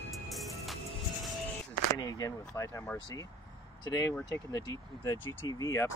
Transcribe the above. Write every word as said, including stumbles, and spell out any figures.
This is Kenny again with Flytime R C. Today we're taking the, D the G T V up.